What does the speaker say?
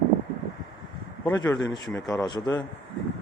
Bura gördüyünüz kimi qarajıdır.